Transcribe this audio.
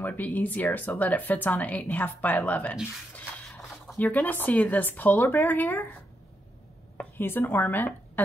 Would be easier so that it fits on an 8.5 by 11. You're gonna see this polar bear here. He's an ornament.